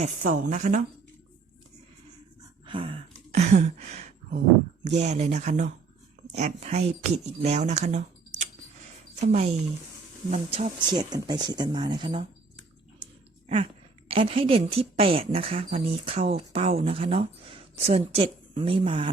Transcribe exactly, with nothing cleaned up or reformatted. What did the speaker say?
ดสองนะคะเนาะ ค่ะ โอ้แย่เลยนะคะเนาะ แอดให้ผิดอีกแล้วนะคะเนาะ ทำไม มันชอบเฉียดกันไปเฉียดกันมานะคะเนาะ อ่ะแอดให้เด่นที่แปดนะคะ วันนี้เข้าเป้านะคะเนาะ ส่วนเจ็ดไม่มา